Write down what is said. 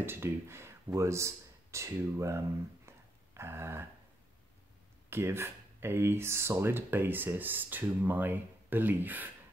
To do was to give a solid basis to my belief.